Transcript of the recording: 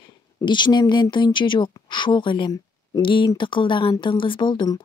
Кичинемден тынчы жок, шок элем. Кийин тыкылдаган тың кыз болдум.